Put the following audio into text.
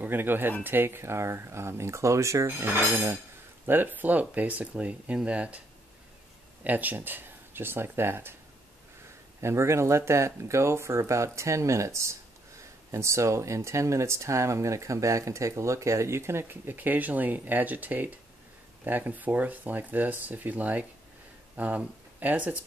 We're going to go ahead and take our enclosure and we're going to let it float basically in that etchant, just like that. And we're going to let that go for about 10 minutes. And so in 10 minutes time, I'm going to come back and take a look at it. You can occasionally agitate back and forth like this if you'd like. As it's